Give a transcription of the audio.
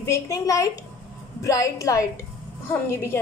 Awakening light, bright light हम ये भी।